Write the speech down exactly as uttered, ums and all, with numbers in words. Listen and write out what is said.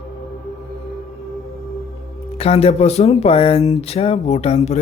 खांद्यापासून पायांच्या बोटांपर्यंत.